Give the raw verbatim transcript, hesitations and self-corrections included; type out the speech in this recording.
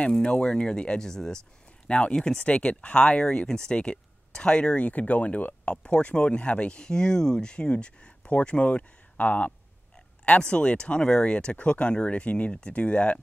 I am nowhere near the edges of this. Now, you can stake it higher, you can stake it tighter, you could go into a porch mode and have a huge, huge porch mode. Uh, absolutely a ton of area to cook under it if you needed to do that.